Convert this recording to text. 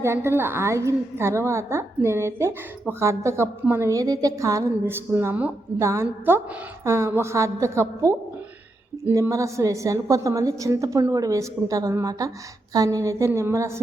గంటలు ఆగిన తర్వాత నేనైతే ఒక అర్ధ కప్పు మనం ఏదైతే కారం తీసుకున్నామో దాంతో ఒక అర్ధ కప్పు నిమ్మరసం వేసాను. కొంతమంది చింతపండు కూడా వేసుకుంటారనమాట, కానీ నేనైతే నిమ్మరసం.